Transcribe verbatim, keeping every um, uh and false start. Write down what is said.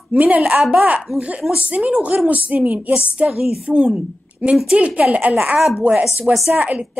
من الآباء مسلمين وغير مسلمين يستغيثون من تلك الألعاب ووسائل.